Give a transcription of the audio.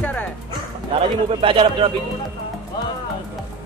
तारा जी मुंह पे पैच आ रहा है थोड़ा पीछे।